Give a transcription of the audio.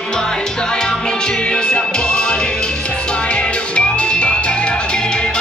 Да я мучаюсь болью со своей любовью, фотографией.